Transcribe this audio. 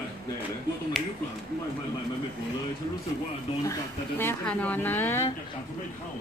แน่นะกลัวตรงไหนหรือเปล่าไม่กลัวเลยฉันรู้สึกว่าโดนกัดแต่ แม่พานอนนะ จะกัดไม่เข้า